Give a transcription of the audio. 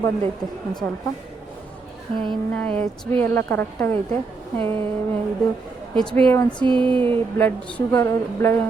ಬಂದೈತೆ ಒಂದು ಸ್ವಲ್ಪ. ಇನ್ನು HB ಎಲ್ಲ ಕರೆಕ್ಟಾಗೈತೆ. ಇದು HbA1c, blood sugar.